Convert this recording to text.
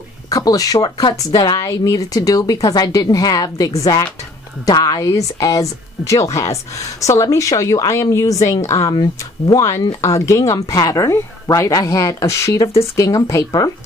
A couple of shortcuts that I needed to do because I didn't have the exact dies as Jill has. So let me show you. I am using one gingham pattern, right? I had a sheet of this gingham paper.